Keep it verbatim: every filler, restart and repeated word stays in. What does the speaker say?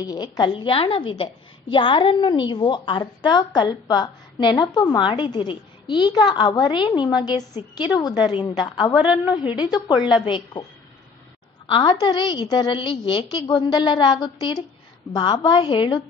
ಕಲ್ಯಾಣವಿದೆ. ಯಾರನ್ನು ನೀವು ಅರ್ಧ ಕಲ್ಪ ನೆನಪು ಮಾಡಿದಿರಿ, ಈಗ ಅವರೇ ನಿಮಗೆ ಸಿಕ್ಕಿರುವುದರಿಂದ ಅವರನ್ನು ಹಿಡಿದುಕೊಳ್ಳಬೇಕು. ಆದರೆ ಇದರಲ್ಲಿ ಏಕೆ ಗೊಂದಲರಾಗುತ್ತೀರಿ? ಬಾಬಾ ಹೇಳುತ್ತಾರೆ.